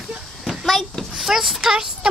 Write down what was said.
My first customer.